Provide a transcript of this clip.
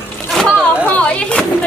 हां, यही।